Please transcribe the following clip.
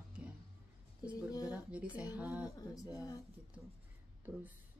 Ya. Terus Jadinya bergerak jadi sehat kayaknya, juga sehat. Gitu. Terus.